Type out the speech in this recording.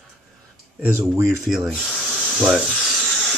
It is a weird feeling, but.